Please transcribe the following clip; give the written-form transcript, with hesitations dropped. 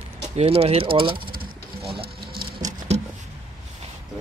Y hoy no va a decir hola. Hola.